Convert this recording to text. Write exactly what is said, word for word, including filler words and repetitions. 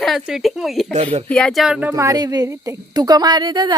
स्वीटी. धर, धर. याच्यावर मारी बिरी ते तुका मारी तर.